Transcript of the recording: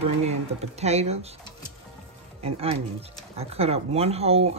Bring in the potatoes and onions. I cut up one whole